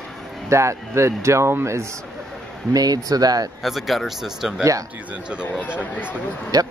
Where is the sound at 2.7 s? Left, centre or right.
Right.